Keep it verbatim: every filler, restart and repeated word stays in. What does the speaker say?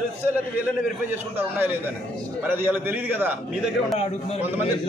లేకపోతే వీళ్ళని వెరిఫై చేసుకుంటారు ఉన్నాయా లేదని. మరి అది ఇలా తెలియదు కదా. మీ దగ్గర కొంతమంది.